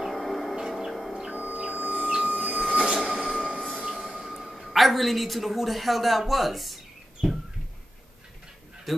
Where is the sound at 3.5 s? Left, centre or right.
Left.